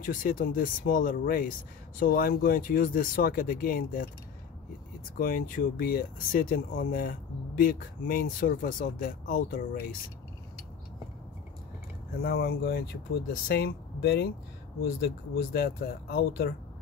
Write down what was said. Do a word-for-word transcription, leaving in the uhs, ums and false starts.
To sit on this smaller race, so I'm going to use this socket again that it's going to be sitting on a big main surface of the outer race. And now I'm going to put the same bearing with the with that uh, outer.